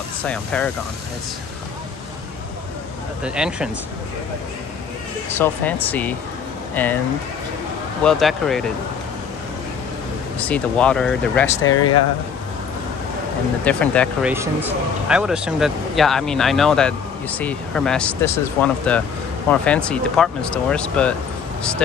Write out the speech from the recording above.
Siam Paragon. It's the entrance so fancy and well decorated. You see the water, the rest area, and the different decorations. I would assume that, yeah, I mean, I know that you see Hermes, this is one of the more fancy department stores, but still.